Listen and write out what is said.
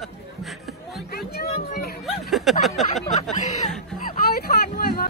ឲ្យថតមួយមក។